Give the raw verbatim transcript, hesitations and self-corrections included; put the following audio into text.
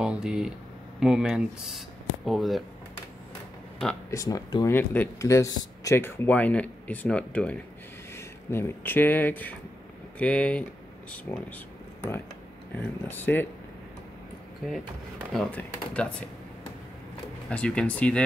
All the movements over there. Ah, it's not doing it. Let, let's check why it's not doing it. Let me check. Okay, this one is right, and that's it. Okay, okay, that's it. As you can see there.